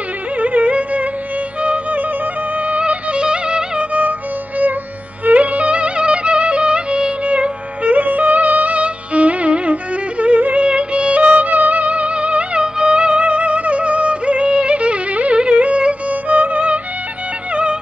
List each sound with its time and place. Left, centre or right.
0.4 s music: right
5.2 s music: right
10.7 s music: right